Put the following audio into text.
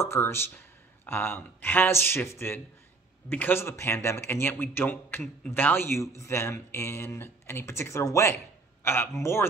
Workers has shifted because of the pandemic, and yet we don't value them in any particular way, more.